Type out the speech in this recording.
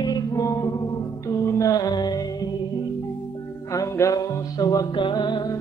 Mong tunay hanggang sa wakas.